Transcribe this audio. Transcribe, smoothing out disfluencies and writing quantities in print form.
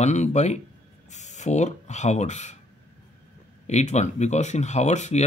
1 by 4 hours, 8 1, because in hours we